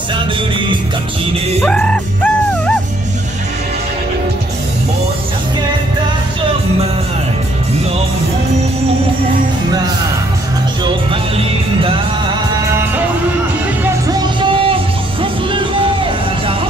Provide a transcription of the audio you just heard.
사들이 깝치네. 못 참겠다 정말 너무나 쪽팔린다.